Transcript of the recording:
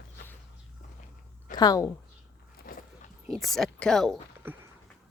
Cow. It's a cow.